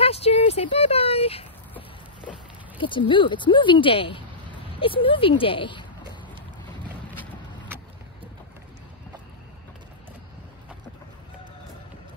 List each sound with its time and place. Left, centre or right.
0.0 s speech: centre
2.8 s speech: centre